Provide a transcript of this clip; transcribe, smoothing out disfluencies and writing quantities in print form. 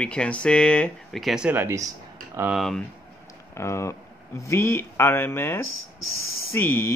We can say like this. VRMS C.